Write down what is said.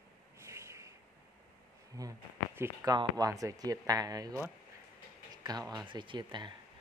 ជិះកបងសុជាតាអើយគាត់ជិះកបងសុជាតា។